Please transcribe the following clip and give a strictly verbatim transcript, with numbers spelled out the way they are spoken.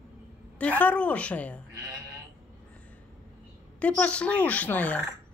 Ты хорошая. Ты послушная.